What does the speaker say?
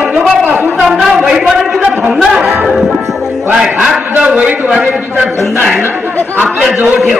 पंजोबापासूनचा आमचा वैदवाणीचा धंदा. काय हा तुझा वैद वाणिकीचा धंदा आहे ना, आपल्या जवळ ठेव.